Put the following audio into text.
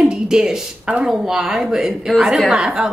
Dish. I don't know why, but I didn't laugh out